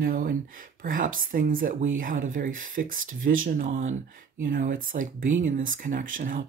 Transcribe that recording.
And perhaps things that we had a very fixed vision on, it's like being in this connection helps.